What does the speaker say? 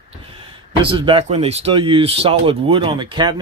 This is back when they still used solid wood on the cabinet.